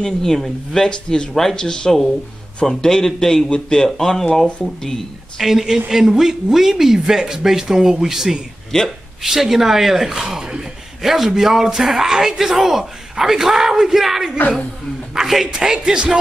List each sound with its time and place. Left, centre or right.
0.0 s speech: centre
1.3 s a man's voice: centre
1.6 s a man's voice: centre
5.4 s a man's voice: centre
8.7 s a man's voice: centre
9.2 s a man's voice: centre
15.4 s music: centre